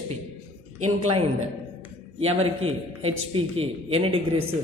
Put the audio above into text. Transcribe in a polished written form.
Inclined ఎవరికి? హెచ్పికి. ఎన్ని degrees?